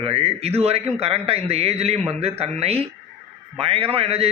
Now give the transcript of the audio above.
இது வரைக்கும் கரண்ட்டாக இந்த ஏஜ்லேயும் வந்து தன்னை பயங்கரமாக எனர்ஜைஸ்.